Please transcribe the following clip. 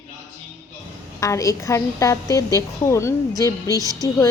আর এখানটাতে দেখুন যে বৃষ্টি হয়ে।